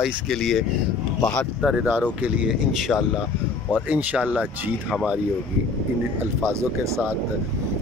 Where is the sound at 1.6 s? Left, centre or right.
Right.